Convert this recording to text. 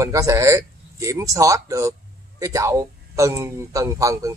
Mình có thể kiểm soát được cái chậu từng phần từng.